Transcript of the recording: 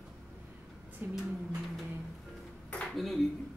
재미는 있는데. 왜냐면.